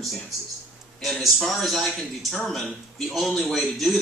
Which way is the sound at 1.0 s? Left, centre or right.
Centre.